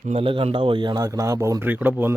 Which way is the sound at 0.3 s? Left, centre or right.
Right.